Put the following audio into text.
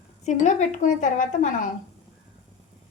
సిమ్లో పెట్టుకున్న తర్వాత మనం